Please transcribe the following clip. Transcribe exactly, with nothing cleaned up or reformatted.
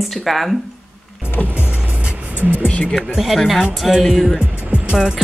Instagram. We should get We're heading out to Boracay.